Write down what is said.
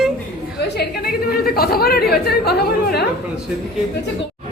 সেখানে নাকি তোমার সাথে কথা বলারই হচ্ছে, আমি কথা বলবো না। সেদিকে।